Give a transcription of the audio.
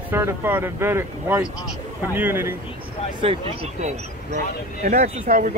Certified and vetted white community safety patrol, right? And that's just how we're